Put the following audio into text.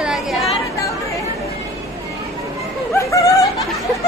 चला गया।